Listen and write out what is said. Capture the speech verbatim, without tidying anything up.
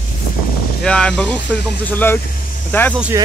Ja, en Baruch vindt het ondertussen leuk, want hij heeft ons hier